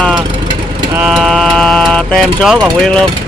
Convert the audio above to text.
Tem số còn nguyên luôn.